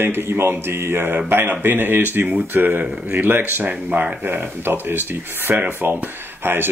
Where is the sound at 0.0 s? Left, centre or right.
Right.